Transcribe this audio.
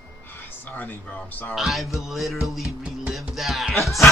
Sonny, bro, I'm sorry. I've literally relived that.